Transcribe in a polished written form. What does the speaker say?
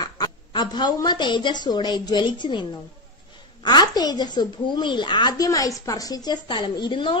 അഭൗമ തേജസ്സോടെ ജ്വലിച്ചു നിന്നു. ആ തേജസ് ഭൂമിയിൽ ആദ്യമായി സ്പർശിച്ച സ്ഥലം 200.